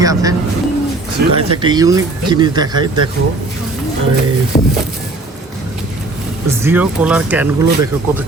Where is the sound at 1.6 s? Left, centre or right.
Centre.